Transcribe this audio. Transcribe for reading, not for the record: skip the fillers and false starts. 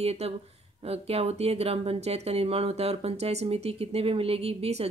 है तब क्या होती है, ग्राम पंचायत का निर्माण होता है। और पंचायत समिति कितने पे मिलेगी, 20,000।